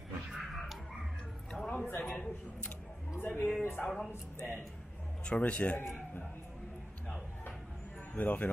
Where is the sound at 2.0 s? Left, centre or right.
Centre.